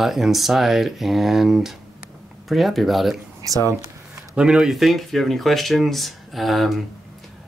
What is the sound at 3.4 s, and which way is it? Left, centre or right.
Speech, right.